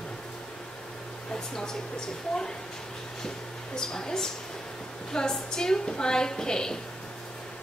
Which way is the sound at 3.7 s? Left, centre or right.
Centre.